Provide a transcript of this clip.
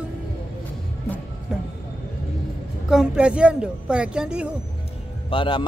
Complaciendo. ¿Para quién dijo? Para.